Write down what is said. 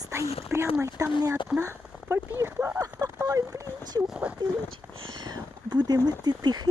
Стоїть прямо і там не одна. Побігла. Ай, блін, чи ухватила. Будемо йти.